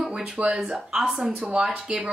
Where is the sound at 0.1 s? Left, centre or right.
Right.